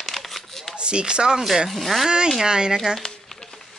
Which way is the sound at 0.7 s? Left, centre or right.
Right.